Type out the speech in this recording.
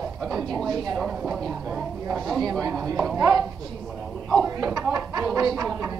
I didn't even get started. I couldn't find any. Oh.